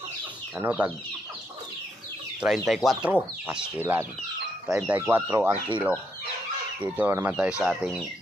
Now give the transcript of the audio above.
Ano, tag 34, pastilan. 34 ang kilo. Dito naman tayo sa ating